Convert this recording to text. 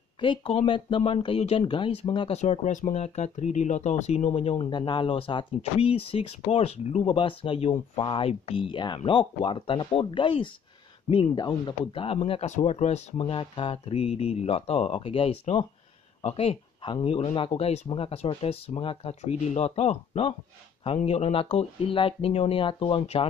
Okay, comment naman kayo dyan guys, mga kaswertres, mga ka-3D Lotto, sino man yung nanalo sa ating 364 lumabas ngayong 5 PM, no? Kwarta na po guys. Mingdaong na po ta mga kaswertres, mga ka-3D Lotto. Okay guys, no? Okay, hangyo lang nako guys, mga kaswertres, mga ka-3D Lotto, no? Hangyo lang nako, i-like ninyo ni ato ang channel.